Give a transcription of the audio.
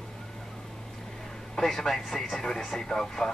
Please remain seated with your seatbelt fastened.